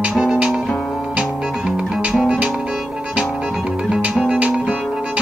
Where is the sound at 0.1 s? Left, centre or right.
Centre.